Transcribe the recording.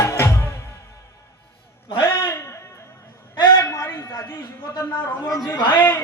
ભાઈ, એક મારી સાજી શિકોતરના રોમરોમજી ભાઈ.